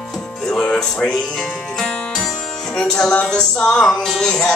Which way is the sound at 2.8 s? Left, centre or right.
Centre.